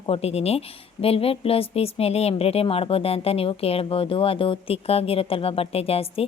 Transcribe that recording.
ಕೊಟ್ಟಿದ್ದೀನಿ. Velvet blouse piece ಮೇಲೆ embroidery ಮಾಡ್ಬೋದಾ ಅಂತ ನೀವು ಕೇಳ್ಬೋದು. ಅದು ತಿಕ್ಕಾಗಿರುತ್ತಲ್ವ ಬಟ್ಟೆ ಜಾಸ್ತಿ.